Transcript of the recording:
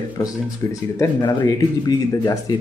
Processing speed ಸಿಗುತ್ತೆ. ನೀವೇನಾದರೂ 18 GBಗಿಂತ ಜಾಸ್ತಿ.